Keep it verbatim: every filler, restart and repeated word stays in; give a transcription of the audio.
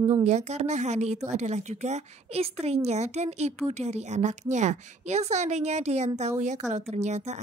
Bingung ya, karena Hani itu adalah juga istrinya dan ibu dari anaknya. Ya seandainya Dean tahu ya kalau ternyata.